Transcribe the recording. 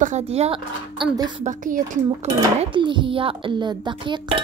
غادية نضيف بقية المكونات اللي هي الدقيق.